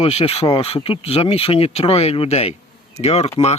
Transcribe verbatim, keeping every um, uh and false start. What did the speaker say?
Що, що тут замішані троє людей. Георг Мах.